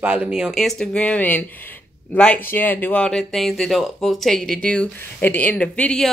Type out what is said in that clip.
Follow me on Instagram and like, share, and do all the things that folks tell you to do at the end of the video.